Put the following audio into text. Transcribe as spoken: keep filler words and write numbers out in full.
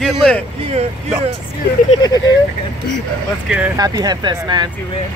Get lit. Yeah, yeah, no. yeah. Hey, man. What's good? Happy Hempfest, man. You too, man.